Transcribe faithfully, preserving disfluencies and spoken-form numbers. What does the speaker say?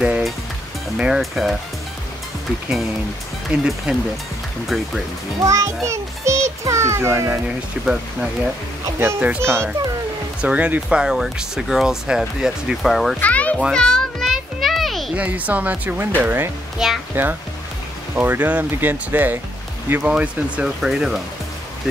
Day America became independent from Great Britain. Do you Well, I that? didn't see Connor. Did you learn that in your history book? Not yet? Yep, there's Connor. Connor. So we're gonna do fireworks. The girls have yet to do fireworks. I saw them last night. Yeah, you saw them out your window, right? Yeah. Yeah? Well, we're doing them again today. You've always been so afraid of them.